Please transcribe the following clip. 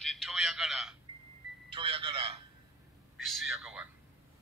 Toyagala bisiyaga wano.